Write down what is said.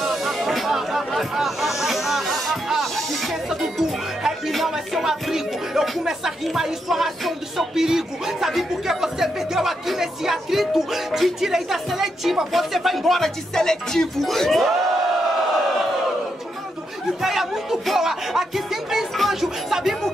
Licença, Dudu, rap não é seu abrigo. Eu começo a rimar e sua ração do seu perigo. Sabe por que você perdeu aqui nesse atrito? Te tirei da seletiva, você vai embora de seletivo. Ideia muito boa, aqui sempre esbanjo. Sabe por